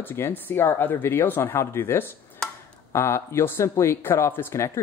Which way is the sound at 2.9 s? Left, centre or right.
Left.